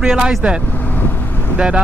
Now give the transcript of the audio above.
Realize that